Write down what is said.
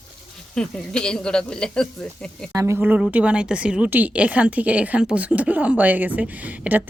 বিয়েন গোড়া খুলে আছে। আমি হলো রুটি বানাইতেছি, রুটি এখান থেকে এখান পর্যন্ত লম্বা হয়ে গেছে। এটা।